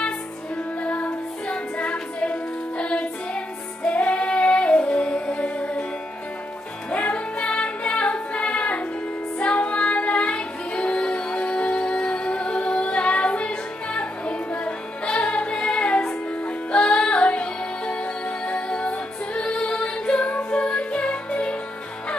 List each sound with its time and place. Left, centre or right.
0.8 s music: left
6.9 s music: left